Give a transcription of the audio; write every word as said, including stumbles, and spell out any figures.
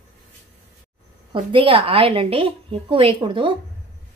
కొద్దిగా ఆయిల్ అండి, ఎక్కువ వేయకూడదు.